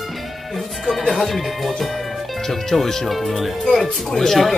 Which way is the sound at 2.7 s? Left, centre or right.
Centre.